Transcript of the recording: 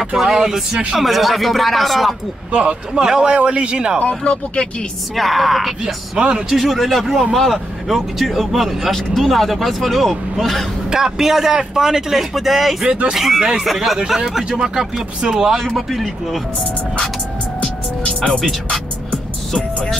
Teclado, tinha Ah, mas eu já vim preparado. Não, é original. Comprou porque quis. Comprou porque quis. Mano, te juro, ele abriu a mala. Mano, acho que do nada, eu quase falei, ô. Capinha da iPhone 3x10. V2x10, tá ligado? Eu já ia pedir uma capinha pro celular e uma película. Aí, ó, bicho. Sopa de